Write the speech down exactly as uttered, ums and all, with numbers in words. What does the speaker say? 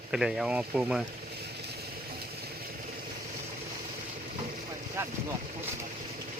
ก็เลยเอามาปูมือ